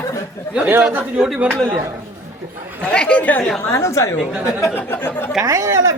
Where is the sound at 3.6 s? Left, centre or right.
Left.